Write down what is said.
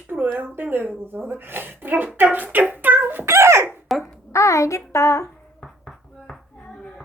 10%에 확대되고서. 아, 알겠다.